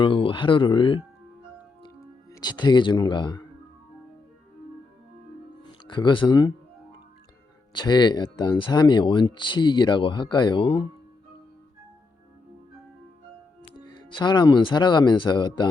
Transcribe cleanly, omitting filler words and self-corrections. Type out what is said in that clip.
하루를 지탱해 주는가? 그것은 저의 어떤 삶의 원칙이라고 할까요? 사람은 살아가면서 어떤